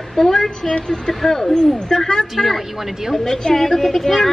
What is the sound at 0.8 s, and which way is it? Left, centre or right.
Speech, left.